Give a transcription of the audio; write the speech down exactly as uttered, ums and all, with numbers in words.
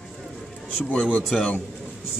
It's your boy Will Tell. This